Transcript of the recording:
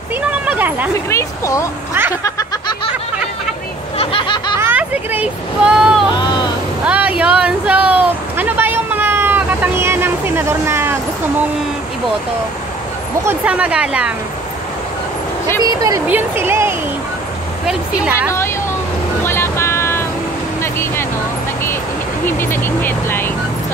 Sino ang magalang? Si Grace Poe. Ah, si Grace Poe. Ah, yun. So, ano ba yung mga katangian ng senador na gusto mong iboto? Bukod sa magalang. Kasi 12 yun sila eh. 12 sila. Yung ano, yung wala pang naging ano, hindi naging headline.